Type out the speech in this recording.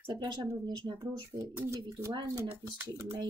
Zapraszam również na wróżby indywidualne. Napiszcie e-mail.